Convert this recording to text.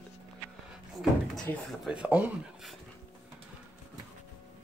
He's gonna be tasting of his own medicine.